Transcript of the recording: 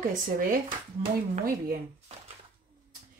Que se ve muy, muy bien.